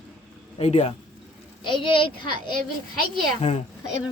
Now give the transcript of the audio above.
এইটা। এই যে এবার খাই গিয়া। হ্যাঁ। এবার।